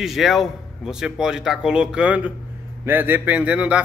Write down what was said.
Gel, você pode estar colocando, né? Dependendo da